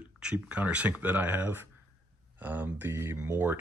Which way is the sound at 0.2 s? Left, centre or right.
Centre.